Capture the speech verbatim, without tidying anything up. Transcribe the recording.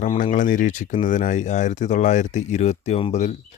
ആക്രമണങ്ങളെ നിരീക്ഷിക്കുന്നതിനായി ആയിരത്തി തൊള്ളായിരത്തി ഇരുപത്തിയൊമ്പതിൽ.